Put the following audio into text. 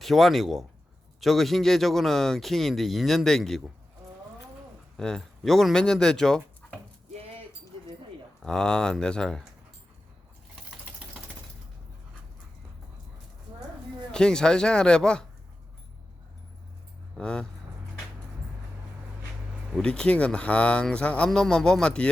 T1이고 저거 흰개 저거는 킹인데 2년 된 기고. 예. 요거는 몇 년 됐죠? 얘 이제 4살이요. 아, 4살. 킹 사회생활 해봐. 어. 우리 킹은 항상 앞놈만 보면 뒤에.